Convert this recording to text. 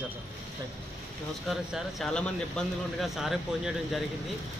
నమస్కారం సార్. చాలామంది ఇబ్బందులు ఉండగా సారే ఫోన్ చేయడం జరిగింది.